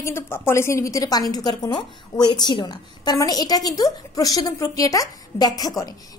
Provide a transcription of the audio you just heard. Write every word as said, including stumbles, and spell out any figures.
কিন্তু পলিথিনের ভিতরে পানি ঢোকার কোনো ওয়ে ছিল না। তার মানে এটা কিন্তু প্রস্বেদন প্রক্রিয়াটা ব্যাখ্যা করে।